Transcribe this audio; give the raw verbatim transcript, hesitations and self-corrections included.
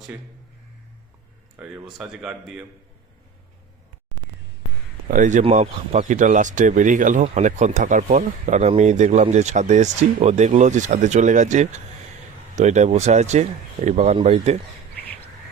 আর এই বসে আছে গার্ড দিয়ে। আর এই যে মা পাখিটা লাস্টে বেরিয়ে গেল অনেকক্ষণ থাকার পর, কারণ আমি দেখলাম যে ছাদে এসেছি, ও দেখলো যে ছাদে চলে গেছে, তো এটা বসে আছে এই বাগান বাড়িতে।